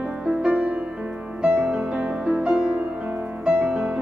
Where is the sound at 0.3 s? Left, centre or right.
Centre.